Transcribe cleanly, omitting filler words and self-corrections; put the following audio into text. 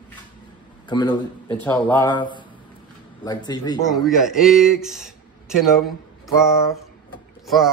Coming at y'all live like TV. Boom, we got eggs, 10 of them, 5, 5.